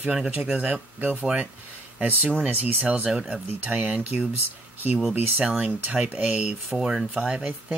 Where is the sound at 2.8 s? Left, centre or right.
Right.